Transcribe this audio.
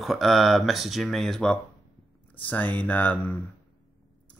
Messaging me as well, saying,